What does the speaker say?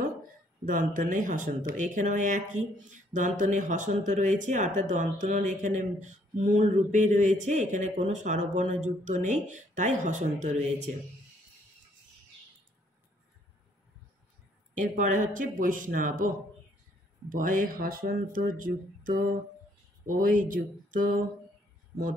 দন্তনয় হসন্ত। এখানেও একই দন্তনে হসন্ত রয়েছে, অর্থাৎ দন্তনর এখানে মূল রূপে রয়েছে, এখানে কোনো স্বরবর্ণ যুক্ত নেই, তাই হসন্ত রয়েছে। এরপরে হচ্ছে বৈষ্ণব, বয়ে হসন্ত যুক্ত ওই যুক্ত।